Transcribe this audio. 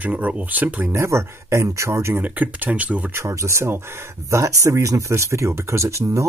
Or it will simply never end charging and it could potentially overcharge the cell. That's the reason for this video, because it's not